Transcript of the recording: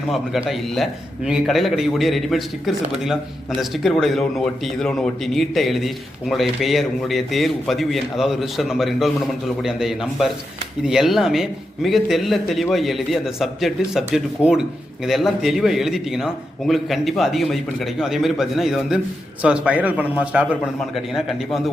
அப்படின்னு கேட்டால் இல்லை. நீங்கள் கடையில் கிடைக்கக்கூடிய ரெடிமேட் ஸ்டிக்கர்ஸ் பார்த்தீங்களா, அந்த ஸ்டிக்கர் கூட இதில் ஒன்று ஒட்டி, இதில் ஒன்று ஒட்டி நீட்டாக எழுதி உங்களுடைய பெயர், உங்களுடைய தேர்வு பதிவு எண், அதாவது register number, enrolment நம்பர்னு சொல்லக்கூடிய அந்த நம்பர்ஸ், இது எல்லாமே மிக தெள்ள தெளிவாக எழுதி அந்த சப்ஜெக்ட் கோடு இதெல்லாம் தெளிவாக எழுதிட்டிங்கன்னா உங்களுக்கு கண்டிப்பாக அதிக மதிப்பெண் கிடைக்கும். அதே மாதிரி பார்த்தீங்கன்னா இதை வந்து ஸ்பைரல் பண்ணணுமா, ஸ்டாப்லர் பண்ணணுமான்னு கேட்டிங்கன்னா கண்டிப்பாக வந்து.